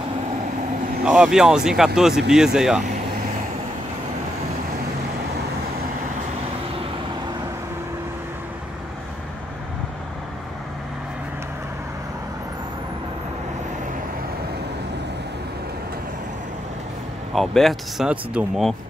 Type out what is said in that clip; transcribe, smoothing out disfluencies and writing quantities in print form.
Olha o aviãozinho 14 bis aí, ó. Alberto Santos Dumont.